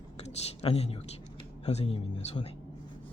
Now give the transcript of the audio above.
그치. 아니, 아니, 여기. 선생님 있는 손에.